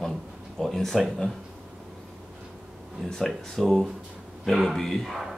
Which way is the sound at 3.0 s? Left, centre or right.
Centre.